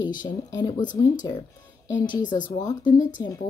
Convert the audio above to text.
And it was winter, and Jesus walked in the temple.